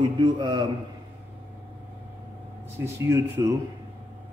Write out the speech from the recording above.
We do, this is U2.